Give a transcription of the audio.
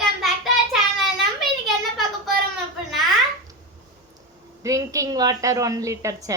Back to our channel. நம்ம இன்னைக்கு என்ன பார்க்க போறோம் அப்படின்னா, Drinking water 1 litre.